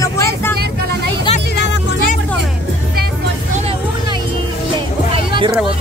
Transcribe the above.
Vuelta y casi daba con esto, ve. Se soltó de una y rebotó.